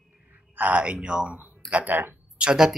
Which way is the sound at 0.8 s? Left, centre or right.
Centre.